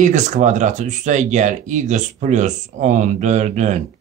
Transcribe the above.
X kvadratı üstə gəl x plus 14-ün.